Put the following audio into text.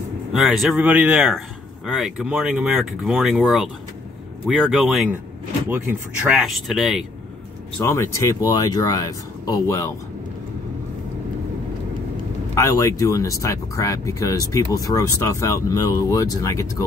All right, is everybody there? All right, good morning, America. Good morning, world. We are going looking for trash today. So I'm going to tape while I drive. Oh, well. I like doing this type of crap because people throw stuff out in the middle of the woods and I get to go